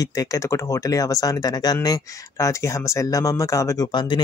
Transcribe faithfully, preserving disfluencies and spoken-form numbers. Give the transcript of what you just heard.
එක්ක. එතකොට හෝටලේ අවසානයේ දැනගන්නේ රාජ්ගේ හැම සෙල්ලමක්ම කාව්‍යගේ උපන්දිනේ.